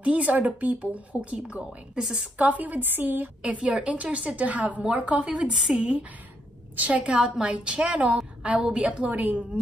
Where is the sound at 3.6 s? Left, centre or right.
Centre.